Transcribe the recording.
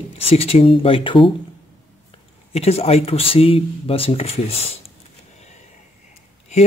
16 by 2. It is I2C bus interface. Here.